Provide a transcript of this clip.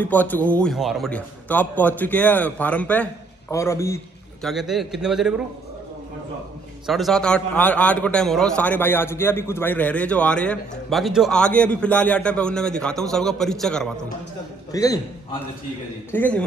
पहुंच चुके हो यहाँ, बढ़िया। तो आप पहुंच चुके हैं फार्म पे, और अभी क्या कहते हैं, कितने बजे रहे ब्रो? 7:30, 8 को टाइम हो रहा है। सारे भाई आ चुके हैं, अभी कुछ भाई रह रहे हैं जो आ रहे हैं, बाकी जो आगे अभी फिलहाल यहाँ टाइम पे उन्हें मैं दिखाता हूँ, सबका परिचय करवाता हूँ। ठीक है जी? हाँ जी, ठीक है जी। ठीक है जी।